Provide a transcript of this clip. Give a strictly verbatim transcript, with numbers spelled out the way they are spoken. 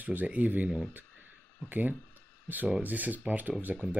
To the A V node. Okay, so this is part of the conduction.